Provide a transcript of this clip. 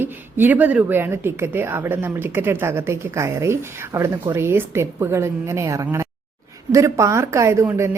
20 രൂപയാണ് ടിക്കറ്റ്. അവിടെ നമ്മൾ ടിക്കറ്റ് എടുത്ത് അകത്തേക്ക് കയറി. അവിടെ നിന്ന് കുറേ സ്റ്റെപ്പുകൾ ഇങ്ങനെ ഇറങ്ങണം. ഇതൊരു പാർക്ക് ആയതുകൊണ്ട് തന്നെ.